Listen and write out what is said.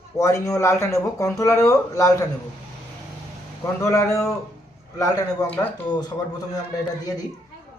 ওয়ারিংয়েও লালটা নেব, কন্ট্রোলারেও লালটা নেব, কন্ট্রোলারেও লালটা নেব আমরা। তো সবার প্রথমে আমরা এটা দিয়ে দিই।